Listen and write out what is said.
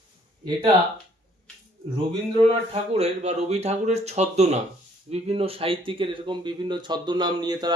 এটা রবীন্দ্রনাথ ঠাকুরের বা রবি ঠাকুরের ছদ্মনাম। বিভিন্ন সাহিত্যিকের এরকম বিভিন্ন ছদ্মনাম নিয়ে তারা।